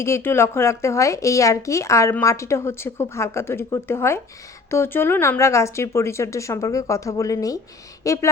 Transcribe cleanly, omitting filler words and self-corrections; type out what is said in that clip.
একটু লক্ষ্য রাখতে হয়, এই আর কি। আর মাটিটা হচ্ছে খুব হালকা তৈরি করতে হয়। তো চলুন আমরা গাছটির পরিচর্যা সম্পর্কে কথা বলে নেই। এই।